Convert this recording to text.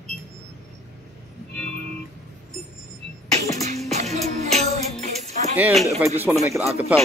And if I just want to make it a cappella,